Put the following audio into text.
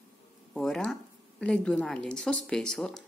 Ora le due maglie in sospeso.